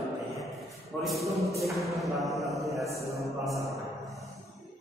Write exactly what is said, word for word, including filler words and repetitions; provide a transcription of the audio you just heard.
हैं और इसको नीचे की तरफ लाते लाते ऐसे लंबा सा बनाते हैं।